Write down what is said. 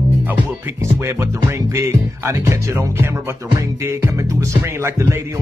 I would pinky swear, but the ring big. I didn't catch it on camera, but the ring did. Coming through the screen like the lady on.